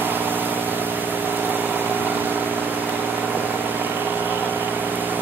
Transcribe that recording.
(no speech)